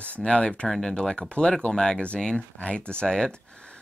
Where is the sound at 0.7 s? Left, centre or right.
Centre.